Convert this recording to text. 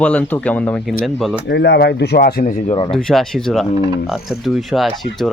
বলেন তো কেমন দামে কিনলেন বলো? এইলা ভাই 280 নিয়েছি জোড়াটা। 280 জোড়া। আচ্ছা, 280 জোড়া।